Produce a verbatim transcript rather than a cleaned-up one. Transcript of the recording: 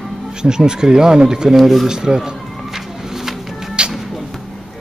Și nici nu scrie anul de când e înregistrat.